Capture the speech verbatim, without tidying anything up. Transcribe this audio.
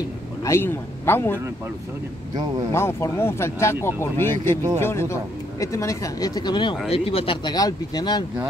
Ahí nomás. Vamos. Yo, vamos, Formosa, el Chaco, a Corrientes, Misiones, todo. Este maneja, este camionero, este iba a Tartagal, Pichanal.